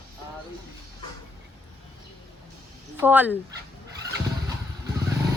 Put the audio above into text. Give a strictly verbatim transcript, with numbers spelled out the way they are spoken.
ফল।